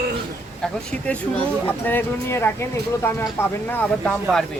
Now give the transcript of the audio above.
এখন শীতের শুরু, আপনারা এগুলো নিয়ে রাখেন, এগুলো দামে আর পাবেন না, আবার দাম বাড়বে।